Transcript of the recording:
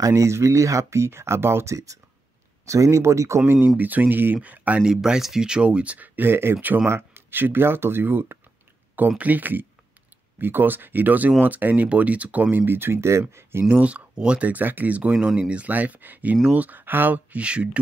And he's really happy about it. So anybody coming in between him and a bright future with Chioma should be out of the road completely, because he doesn't want anybody to come in between them. He knows what exactly is going on in his life. He knows how he should do.